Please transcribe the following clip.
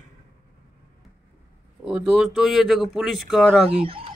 ओ दोस्तों ये देखो पुलिस कार आ गई।